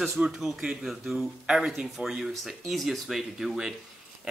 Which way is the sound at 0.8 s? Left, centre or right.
Centre.